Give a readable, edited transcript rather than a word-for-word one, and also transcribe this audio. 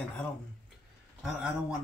I don't want.